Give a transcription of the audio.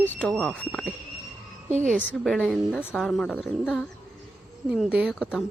Stove off ಮಾಡಿ. ಈಗ ಹೆಸರುಬೇಳೆಯಿಂದ ಸಾರು ಮಾಡೋದ್ರಿಂದ ನಿಮ್ಮ ದೇಹಕ್ಕೂ ತಂಪು.